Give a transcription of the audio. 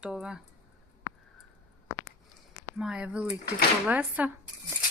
Має великі колеса.